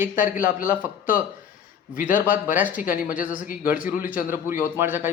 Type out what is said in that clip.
1 तारखेला आपल्याला फक्त विदर्भात बऱ्याच ठिकाणी, म्हणजे जसं की गडचिरोली, चंद्रपूर, यवतमाळच्या काही.